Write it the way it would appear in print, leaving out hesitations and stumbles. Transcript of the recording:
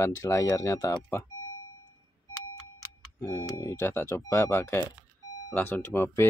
Di layarnya atau apa. Udah tak coba pakai langsung di mobil.